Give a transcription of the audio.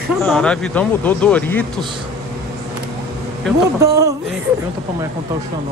Caralho, a vidão mudou, Doritos. Mudou. Pergunta pra mãe contar o Xandão.